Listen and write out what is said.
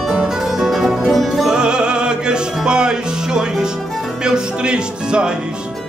Vagas paixões, meus tristes ais.